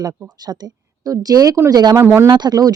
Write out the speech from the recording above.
লাগবো সাথে। তো যে কোনো জায়গায় আমার মন না থাকলেও।